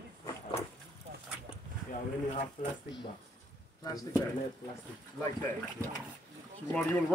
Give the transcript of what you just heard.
Yeah, when you have plastic bag. Plastic bag. Plastic. Like that. Yeah. So you want to